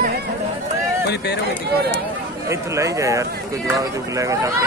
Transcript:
कोई पैरों को। इत्थों लै जा यार, कोई जवाक जुक लै गा चक।